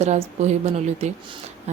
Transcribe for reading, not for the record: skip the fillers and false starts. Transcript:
तर आज पोहे बनवले होते.